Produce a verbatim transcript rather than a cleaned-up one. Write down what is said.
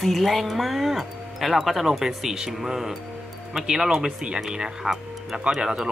สีแรงมาก แล้วเราก็จะลงเป็นสี shimmer เมื่อกี้เราลงเป็นสีอันนี้นะครับ แล้วก็เดี๋ยวเราจะลง